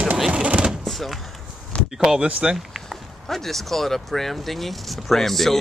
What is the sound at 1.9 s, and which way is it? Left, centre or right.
Speech, centre.